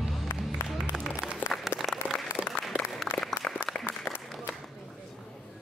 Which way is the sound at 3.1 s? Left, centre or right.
Centre.